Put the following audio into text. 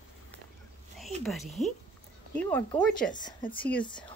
Hey, buddy. You are gorgeous. Let's see his.